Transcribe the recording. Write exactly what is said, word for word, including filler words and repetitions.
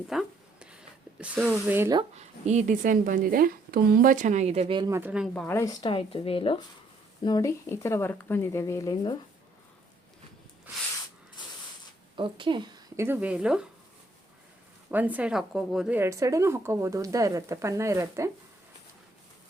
ಅಂತ. ಸೊ ವೇಲು ಈ ಡಿಸೈನ್ ಬಂದಿದೆ, ತುಂಬ ಚೆನ್ನಾಗಿದೆ ವೇಲ್ ಮಾತ್ರ. ನಂಗೆ ಭಾಳ ಇಷ್ಟ ಆಯಿತು ವೇಲು. ನೋಡಿ, ಈ ಥರ ವರ್ಕ್ ಬಂದಿದೆ ವೇಲಿಂದು. ಓಕೆ, ಇದು ವೇಲು. ಒಂದು ಸೈಡ್ ಹಾಕ್ಕೋಬೋದು, ಎರಡು ಸೈಡೂ ಹಾಕ್ಕೋಬೋದು. ಉದ್ದ ಇರುತ್ತೆ, ಪನ್ನ ಇರುತ್ತೆ.